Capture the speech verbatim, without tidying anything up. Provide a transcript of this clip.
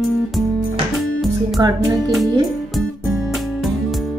इसको काटने के लिए।